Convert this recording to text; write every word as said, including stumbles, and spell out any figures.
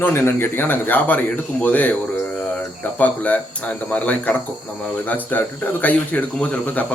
இன்னொன்று என்னென்னு கேட்டிங்கன்னா, நாங்கள் வியாபாரம் எடுக்கும்போதே ஒரு டப்பாக்குள்ளே இந்த மாதிரிலாம் கிடக்கும். நம்ம ஏதாச்சும் தட்டுட்டு அது கை வச்சு எடுக்கும்போது சிலப்போ தப்பா.